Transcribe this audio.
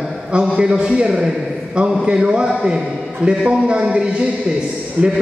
Aunque lo cierren, aunque lo aten, le pongan grilletes, le